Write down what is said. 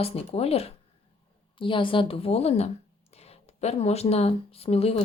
Класний колір. Я задоволена. Тепер можна сміливо.